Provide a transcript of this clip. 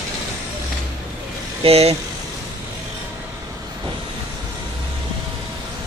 Okey.